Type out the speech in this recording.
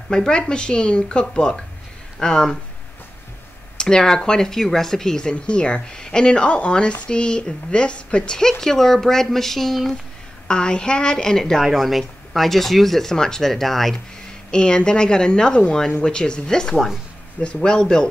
My bread machine cookbook. There are quite a few recipes in here. And in all honesty, this particular bread machine I had and it died on me. I just used it so much that it died. And then I got another one, which is this one, this Welbilt